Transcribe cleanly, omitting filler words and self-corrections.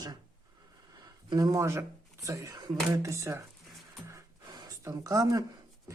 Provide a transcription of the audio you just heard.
Не може цей бритися станками.